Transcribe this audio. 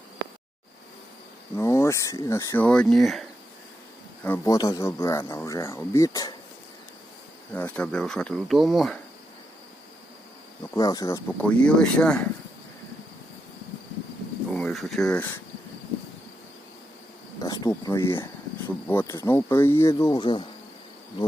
Ну ось і на сьогодні робота зроблена. Вже обід. Зараз треба рушати додому. Нуклеуси заспокоїлися. Думаю, що через наступної суботи знову приїду вже.